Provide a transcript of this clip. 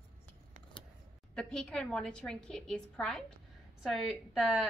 The PiCCO monitoring kit is primed. So the